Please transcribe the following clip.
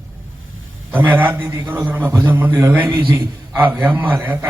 તમે રાજનીતિ કરો છો, અમે ભજન મંડળી હલાવી છીએ. આ વહેમમાં રહેતા.